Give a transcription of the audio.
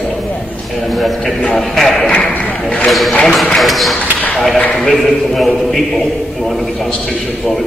And that did not happen. And as a consequence, I have to live with the will of the people who under the Constitution voted.